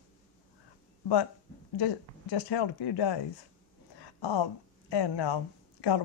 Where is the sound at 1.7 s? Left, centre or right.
Left.